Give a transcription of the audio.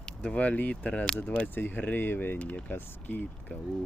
2 літра за 20 гривень, яка скидка. У.